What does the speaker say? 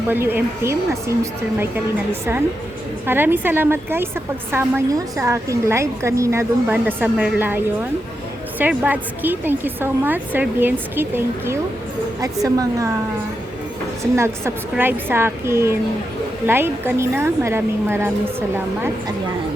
WM team na si Mr. Michael Inalisan. Maraming salamat guys sa pagsama nyo sa aking live kanina dun banda sa Merlion. Sir Batsky, thank you so much. Sir Biensky, thank you. At sa mga nag-subscribe sa akin live kanina, maraming maraming salamat. Ayan.